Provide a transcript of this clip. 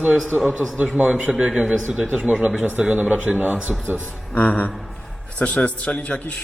No jest to auto z dość małym przebiegiem, więc tutaj też można być nastawionym raczej na sukces. Mhm. Chcesz strzelić jakiś?